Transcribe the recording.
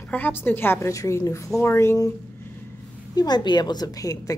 Perhaps new cabinetry, new flooring. You might be able to paint the